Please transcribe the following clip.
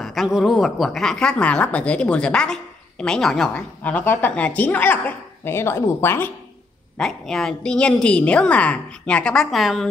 Kangaroo hoặc của các hãng khác mà lắp ở dưới cái bồn rửa bát ấy, cái máy nhỏ nhỏ ấy, nó có tận 9 lõi lọc ấy, với lõi bù khoáng ấy. Đấy, tuy nhiên thì nếu mà nhà các bác